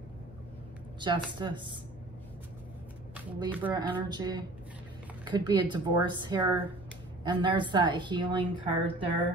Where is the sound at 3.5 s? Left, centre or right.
Centre.